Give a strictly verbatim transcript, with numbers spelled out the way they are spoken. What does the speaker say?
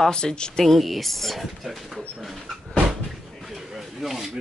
Sausage thingies. That's a technical term. Can't get it right. You don't want to.